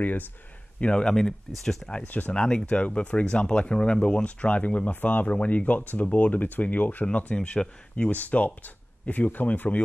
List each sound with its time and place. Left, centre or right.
0.7 s speech: left
1.0 s speech: centre
2.0 s speech: left
2.3 s speech: left
7.1 s speech: left
8.1 s speech: left